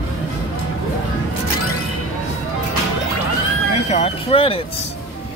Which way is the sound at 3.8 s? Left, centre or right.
Left.